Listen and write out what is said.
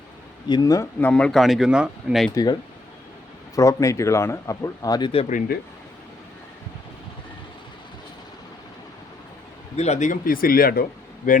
ഇന്ന് നമ്മൾ കാണിക്കുന്ന നൈറ്റികൾ ഫ്രോക്ക് നൈറ്റികളാണ്. അപ്പോൾ ആദ്യത്തെ പ്രിൻറ്റ്, ഇതിലധികം പീസ് ഇല്ല കേട്ടോ.